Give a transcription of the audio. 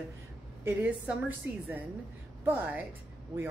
It is summer season, but we